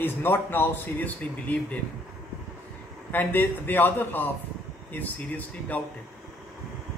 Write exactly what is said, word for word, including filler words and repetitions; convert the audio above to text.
Is not now seriously believed in, and the, the other half is seriously doubted.